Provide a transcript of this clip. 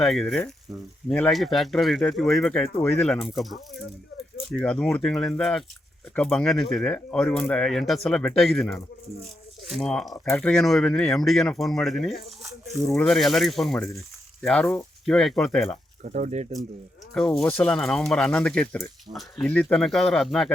ಆಗಿದ್ರಿ. ಮೇಲಾಗಿ ಫ್ಯಾಕ್ಟ್ರಿ ಇಟ್ಟೈತಿ, ಒಯ್ಬೇಕಾಯ್ತು, ಒಯ್ದಿಲ್ಲ ನಮ್ಮ ಕಬ್ಬು. ಈಗ 13 ತಿಂಗಳಿಂದ ಕಬ್ಬು ಹಂಗೆ ನಿಂತಿದೆ. ಅವ್ರಿಗೆ ಒಂದು 8-10 ಸಲ ಭೇಟಿಯಾಗಿದ್ದೀನಿ ನಾನು. ಫ್ಯಾಕ್ಟ್ರಿಗೇನು ಹೋಗಿ ಬಂದೀನಿ, MDಗೇನೋ ಫೋನ್ ಮಾಡಿದ್ದೀನಿ, ಇವ್ರು ಉಳಿದಾರೆ ಎಲ್ಲರಿಗೂ ಫೋನ್ ಮಾಡಿದ್ದೀನಿ, ಯಾರೂ ಕಿವಿಗೆ ಹಾಕ್ಕೊಳ್ತಾ ಇಲ್ಲ. ಕಟಾವ್ ಡೇಟ್ ಅಂತ? ಹೋದ ಸಲ ನವೆಂಬರ್ 11ಕ್ಕೆ ಇತ್ತು ರೀ. ಇಲ್ಲಿ ತನಕ ಆದ್ರೆ 14.